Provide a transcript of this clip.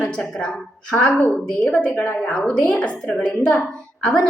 ಚಕ್ರ ಹಾಗೂ ದೇವತೆಗಳ ಯಾವುದೇ ಅಸ್ತ್ರಗಳಿಂದ ಅವನ.